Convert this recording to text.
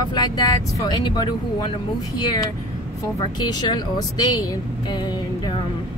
Like that for anybody who want to move here for vacation or staying. And.